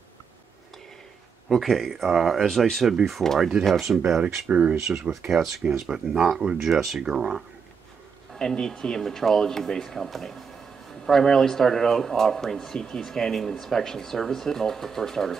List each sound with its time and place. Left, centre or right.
1.5 s speech: centre
4.2 s speech: right
4.8 s speech: centre
8.4 s speech: centre